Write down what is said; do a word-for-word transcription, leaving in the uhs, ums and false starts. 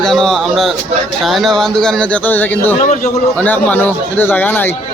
জানো আমরা সায়না পান দোকান যেতে হয়েছে, কিন্তু অনেক মানুষ, কিন্তু জায়গা নাই।